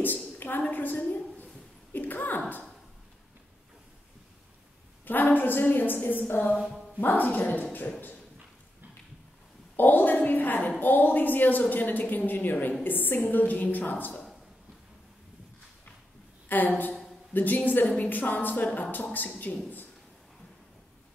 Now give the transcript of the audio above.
Climate resilient? It can't. Climate resilience is a multigenetic trait. All that we've had in all these years of genetic engineering is single gene transfer. And the genes that have been transferred are toxic genes.